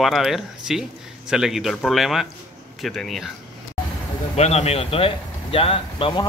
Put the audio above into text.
Para ver si se le quitó el problema que tenía. Bueno, amigos, entonces ya vamos a